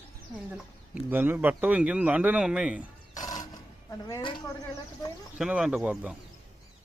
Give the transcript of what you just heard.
ఇందులో. దాని మీద బట్ట ఇంకేం దాంట్లోనే ఉన్నాయి. మన వేరే కూరగాయలు పోయినా. చిన్న దాంట్లో పోద్దాం.